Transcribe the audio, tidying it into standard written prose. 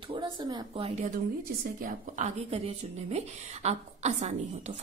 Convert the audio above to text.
थोड़ा सा मैं आपको आइडिया दूंगी जिससे कि आपको आगे करियर चुनने में आपको आसानी हो। तो।